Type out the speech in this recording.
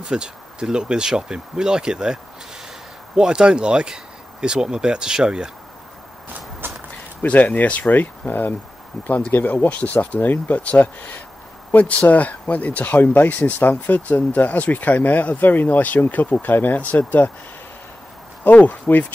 Did a little bit of shopping. We like it there. What I don't like is what I'm about to show you. We was out in the S3 and planned to give it a wash this afternoon, but went into Homebase in Stamford, and as we came out, a very nice young couple came out and said, oh, we've